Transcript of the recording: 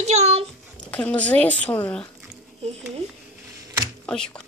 Kırmızıyı sonra. Ay.